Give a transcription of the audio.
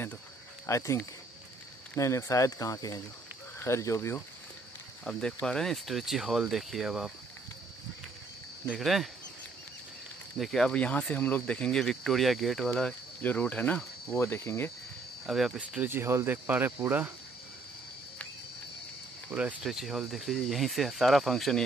तो I think नहीं, शायद कहाँ के हैं जो, खैर जो भी हो। अब देख पा रहे हैं स्ट्रेची हॉल, देखिए अब आप देख रहे हैं, देखिए अब यहाँ से हम लोग देखेंगे विक्टोरिया गेट वाला जो रूट है ना वो देखेंगे। अभी आप स्ट्रेची हॉल देख पा रहे हैं, पूरा पूरा स्ट्रेची हॉल देख लीजिए, यहीं से सारा फंक्शन।